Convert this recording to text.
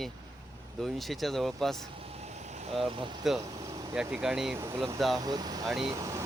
200च्या जवळपास भक्त या ठिकाणी उपलब्ध आहोत आणि.